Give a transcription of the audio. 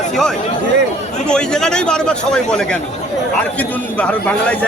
হয় শুধু ওই জায়গাটাই বারবার সবাই বলে কেন? আর কি বাংলায়?